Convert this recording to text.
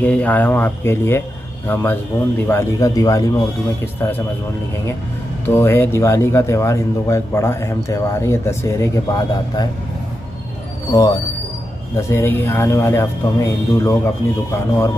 आया हूँ आपके लिए मज़मून दिवाली का। दिवाली में उर्दू में किस तरह से मज़मून लिखेंगे तो है, दिवाली का त्यौहार हिंदू का एक बड़ा अहम त्यौहार है। ये दशहरे के बाद आता है और दशहरे के आने वाले हफ्तों में हिंदू लोग अपनी दुकानों और।